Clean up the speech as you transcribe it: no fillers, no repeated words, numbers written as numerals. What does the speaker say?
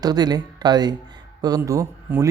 उत्तर दिले टाळे. परंतु मुली.